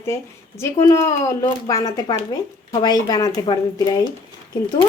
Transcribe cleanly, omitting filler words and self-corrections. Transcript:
যে কোনো লোক বানাতে পারবে, সবাই বানাতে পারবে প্রায়, কিন্তু।